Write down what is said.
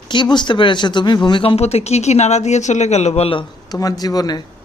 কি বুঝতে পেরেছো তুমি ভূমিকম্পতে কি কি নাড়া দিয়ে চলে গেল বলো তোমার জীবনে?